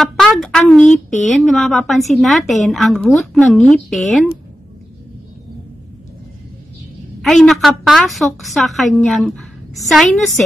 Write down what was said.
Kapag ang ngipin, mapapansin natin, ang root ng ngipin ay nakapasok sa kanyang sinuses.